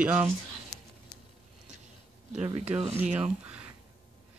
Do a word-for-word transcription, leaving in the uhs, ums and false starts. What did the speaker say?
Um, there we go, the um.